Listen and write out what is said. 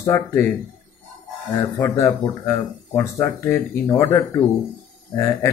Constructed in order to.